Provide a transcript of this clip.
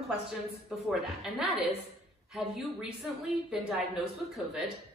Questions before that, and that is, have you recently been diagnosed with COVID?